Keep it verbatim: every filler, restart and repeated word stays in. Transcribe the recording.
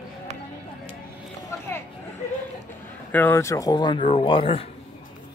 Okay. Yeah, I'll let you hold on to her water.